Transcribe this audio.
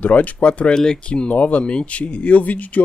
Droid 4L aqui novamente, e o vídeo de